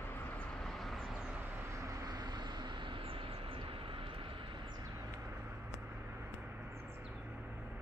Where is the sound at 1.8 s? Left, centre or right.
Right.